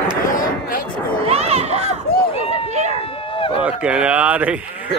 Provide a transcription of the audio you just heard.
Fucking out of here.